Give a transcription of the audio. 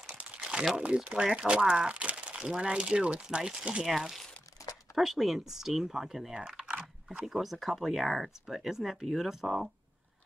I don't use black a lot, but when I do, it's nice to have, especially in steampunk and that. I think it was a couple yards, but isn't that beautiful?